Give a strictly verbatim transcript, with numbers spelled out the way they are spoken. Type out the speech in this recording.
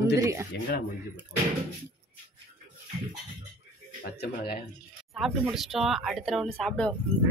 முந்திரி எங்கடா முந்திரி போட்டோம்? பச்சை மிளகாய். சாப்பிட்டு முடிச்சிட்டோம். அடுத்த ரவுண்டு சாப்பிட.